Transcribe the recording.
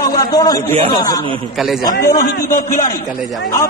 दोनों ही टीमों द्वारा कलेजा, दोनों ही टीमों खिलाड़ी कलेजा।